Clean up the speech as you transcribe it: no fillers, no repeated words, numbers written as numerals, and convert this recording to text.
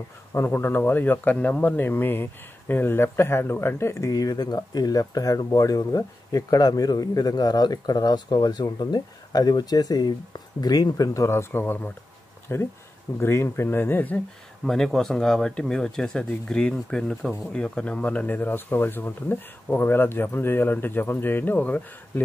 అనుకుంటున్న వాళ్ళు ఈ యొక్క నెంబర్ని మీ లెఫ్ట్ హ్యాండ్ అంటే ఇది ఈ విధంగా ఈ left hand body ఉందిగా ఇక్కడ మీరు ఈ విధంగా ఇక్కడ రాసుకోవాల్సి ఉంటుంది. అది వచ్చేసి గ్రీన్ పెన్తో రాసుకోవాలన్నమాట. ఇది గ్రీన్ పెన్ అనేది మనీ కోసం కాబట్టి మీరు వచ్చేసి అది గ్రీన్ పెన్నుతో ఈ యొక్క నెంబర్ అనేది రాసుకోవాల్సి ఉంటుంది. ఒకవేళ జపం చేయాలంటే జపం చేయండి, ఒకవేళ.